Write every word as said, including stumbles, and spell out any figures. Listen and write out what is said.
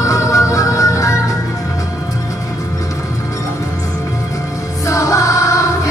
So long.